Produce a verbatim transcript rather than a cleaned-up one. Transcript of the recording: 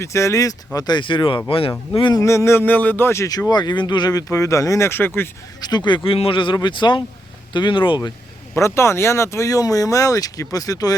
Спеціаліст, отей Серега, поняв? Ну він не, не, не ледачий чувак, і він дуже відповідальний. Він якщо якусь штуку, яку він може зробити сам, то він робить. Братан, я на твоєму емелечці, після того,